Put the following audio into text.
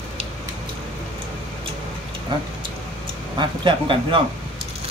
มาแซ่บๆ เหมือนกันพี่น้อง